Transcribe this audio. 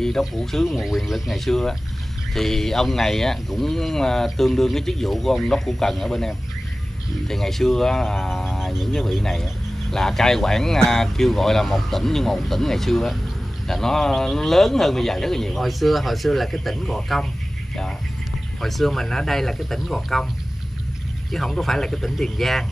Đốc phủ sứ mà quyền lực ngày xưa thì ông này cũng tương đương cái chức vụ của ông đốc phủ Cần ở bên em. Thì ngày xưa là những cái vị này là cai quản kêu gọi là một tỉnh, nhưng mà một tỉnh ngày xưa là nó lớn hơn bây giờ rất là nhiều. Hồi xưa là cái tỉnh Gò Công. Dạ. Hồi xưa mình ở đây là cái tỉnh Gò Công chứ không có phải là cái tỉnh Tiền Giang.